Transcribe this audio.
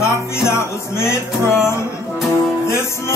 Coffee that was made from this.